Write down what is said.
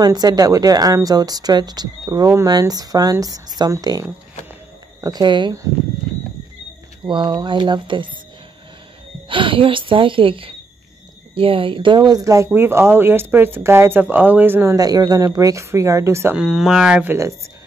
Said that with their arms outstretched. Romance, France, something. Okay. Wow, I love this. You're psychic. Yeah, there was like, your spirit guides have always known that you're going to break free or do something marvelous.